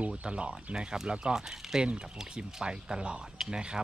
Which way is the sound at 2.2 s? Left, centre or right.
Centre.